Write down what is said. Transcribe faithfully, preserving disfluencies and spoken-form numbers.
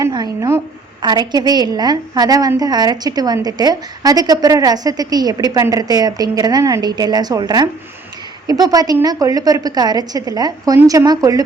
நான் இன்னும் அரைக்கவே இல்லை. அதை வந்து அரைச்சிட்டு வந்துட்டு அதுக்கப்புறம் ரசத்துக்கு எப்படி பண்ணுறது அப்படிங்கிறத நான் டீட்டெயிலாக சொல்கிறேன். இப்போ பார்த்திங்கன்னா கொள்ளு பருப்புக்கு அரைச்சதில் கொஞ்சமாக கொள்ளு.